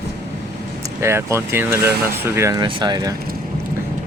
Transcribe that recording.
Veya konteynerlarına su giren vesaire.